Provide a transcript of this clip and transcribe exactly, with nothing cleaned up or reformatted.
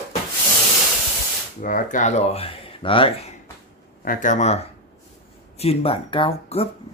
giê hát ca rồi. Đấy, a ca em phiên bản cao cấp.